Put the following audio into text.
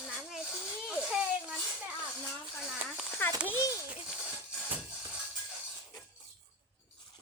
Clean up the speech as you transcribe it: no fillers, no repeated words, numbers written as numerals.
น้ำไงพี่ โอเคงั้นพี่ไปอาบน้ำกันนะ ค่ะพี่